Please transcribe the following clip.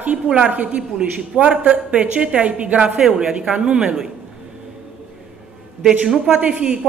Arhipul arhetipului și poartă pecetea epigrafeului, adică a numelui. Deci nu poate fi.